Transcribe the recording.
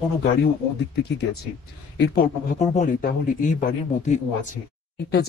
কোনো গাড়িও ও দিক থেকে গেছে। এরপর প্রভাকর বলে, তাহলে এই বাড়ির মধ্যে ও আছে। একটা।